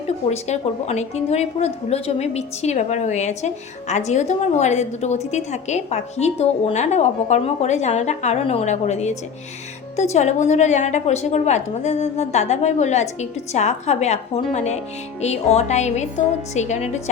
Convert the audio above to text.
একটু পরিষ্কার করবো। অনেকদিন ধরে পুরো ধুলো জমে বিচ্ছিরি ব্যাপার হয়ে গেছে। আর যেহেতু আমার বাড়িতে দুটো অতিথি থাকে পাখি, তো ওনারা অপকর্ম করে জানলাটা আরও নোংরা করে দিয়েছে। তো চলো বন্ধুরা, জানলাটা পরিষ্কার করবো। আর তোমাদের দাদাভাই বললো আজকে একটু চা খাবে এখন, মানে এই টাইমে, তো সেই কারণে একটু।